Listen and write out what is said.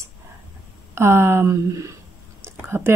Copy.